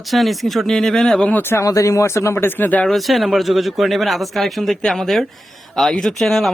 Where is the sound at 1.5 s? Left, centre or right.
Left.